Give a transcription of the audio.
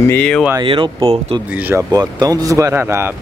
Meu aeroporto de Jaboatão dos Guararapes.